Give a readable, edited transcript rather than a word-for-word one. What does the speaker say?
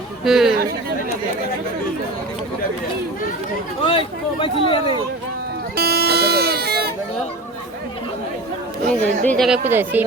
এই যে দুই জায়গায় পূজা হয়েছে।